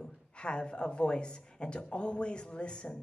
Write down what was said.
Have a voice and to always listen.